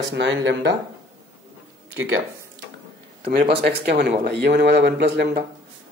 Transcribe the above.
9 lambda k cap. तो मेरे पास x क्या होने वाला है, ये होने वाला है 1 प्लस लेमडा।